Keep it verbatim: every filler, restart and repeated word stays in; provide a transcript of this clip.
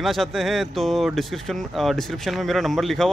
लेना चाहते हैं तो डिस्क्रिप्शन डिस्क्रिप्शन में मेरा नंबर लिखा हुआ।